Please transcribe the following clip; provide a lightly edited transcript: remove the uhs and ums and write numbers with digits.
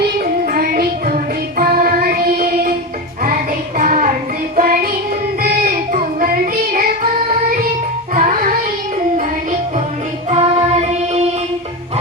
மணிக்கொடி பாரே, அதை தாழ்ந்து பணிந்து புகழ்ந்திடவாரே, தாயின் மணிக்கொடி பாரே.